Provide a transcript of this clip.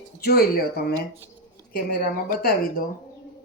જોઈ લો તમે, કેમેરામાં બતાવી દો.